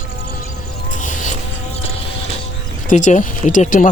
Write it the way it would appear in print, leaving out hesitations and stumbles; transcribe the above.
এই যে এটি একটি।